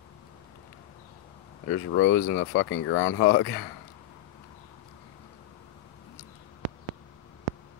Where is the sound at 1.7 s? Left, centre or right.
Left.